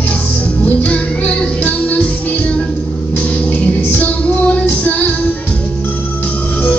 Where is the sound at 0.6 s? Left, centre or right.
Left.